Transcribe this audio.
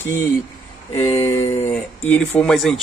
Aqui e ele for mais antigo.